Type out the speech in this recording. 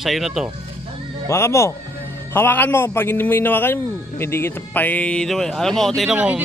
Sa'yo na to. Hawakan mo. Hawakan mo. Pag hindi mo hinawakan, hindi kita pa. Alam mo, tingnan mo.